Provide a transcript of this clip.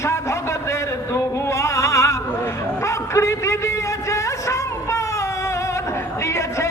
সাধকদের দুয়া। প্রকৃতি দিয়েছে সম্পদ, দিয়েছে।